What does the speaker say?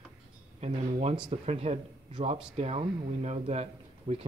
And then once the printhead drops down, we know that we can